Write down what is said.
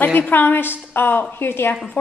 Like we promised, here's the iPhone.